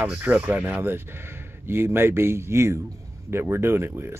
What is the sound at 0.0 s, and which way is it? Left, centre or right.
Speech, right.